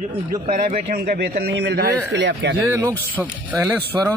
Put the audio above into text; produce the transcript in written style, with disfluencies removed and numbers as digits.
जो पैरा बैठे हैं उनका वेतन नहीं मिल रहा है, इसके लिए आप क्या ये लोग पहले।